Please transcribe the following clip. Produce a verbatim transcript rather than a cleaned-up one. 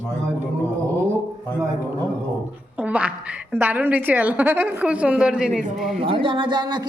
নয় পূর্ণ হোক, নয় পূর্ণ হোক। বাহ, দারুণ রিচুয়াল, খুব সুন্দর জিনিস। কিছু জানা যায় না।